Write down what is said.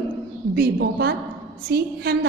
B Bhopal, C Ahmedabad.